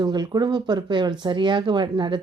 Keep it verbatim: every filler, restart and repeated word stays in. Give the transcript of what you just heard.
உங்கள் குடும்ப பொறுப்பை அவள் சரியாக நடத்தி.